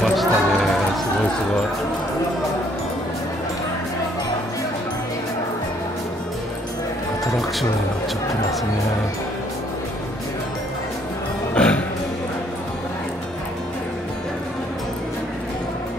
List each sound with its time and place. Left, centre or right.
0.0 s music: centre
11.5 s music: centre